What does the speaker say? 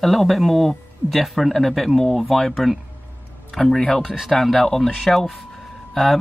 A little bit more different and a bit more vibrant, and really helps it stand out on the shelf.